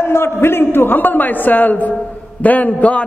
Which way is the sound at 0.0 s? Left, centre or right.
Left.